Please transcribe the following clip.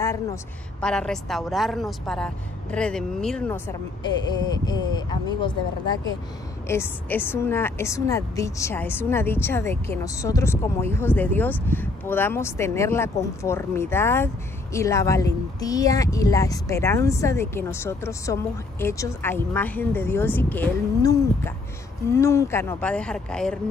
Para restaurarnos, para redimirnos, amigos, de verdad que es una dicha de que nosotros como hijos de Dios podamos tener la conformidad y la valentía y la esperanza de que nosotros somos hechos a imagen de Dios y que Él nunca, nunca nos va a dejar caer.